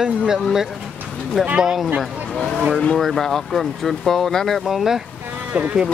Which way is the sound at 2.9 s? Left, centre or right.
Centre.